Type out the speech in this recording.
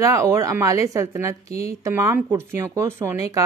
और अमाल सल्तनत की तमाम कुर्सियों को सोने का।